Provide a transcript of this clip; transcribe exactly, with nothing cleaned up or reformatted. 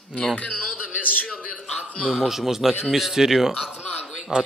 Но мы можем узнать мистерию.